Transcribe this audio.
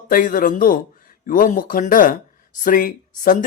25ರಂದು ಯುವ ಮುಖಂಡ ಶ್ರೀ ಸಂದೀಪ್.